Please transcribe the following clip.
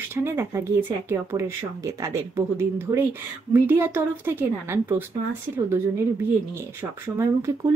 অনুষ্ঠানে দেখা গিয়েছে একে অপরের সঙ্গে তাদের। বহুদিন ধরেই মিডিয়ার তরফ থেকে নানান প্রশ্ন আসছিল দুজনের বিয়ে নিয়ে। সবসময় মুখে।